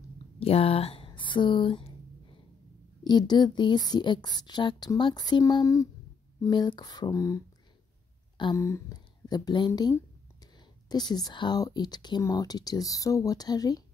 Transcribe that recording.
Yeah, so you do this, you extract maximum milk from the blending. This is how it came out. It is so watery.